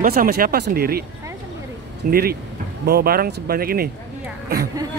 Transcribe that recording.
Mbak sama siapa sendiri? Saya sendiri. Sendiri. Bawa barang sebanyak ini? Iya.